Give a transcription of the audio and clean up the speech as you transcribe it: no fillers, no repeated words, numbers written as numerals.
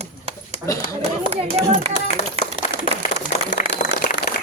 सगळ्यांनी झेंडे वर करा.